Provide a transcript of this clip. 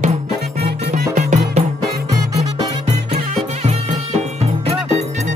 (no speech)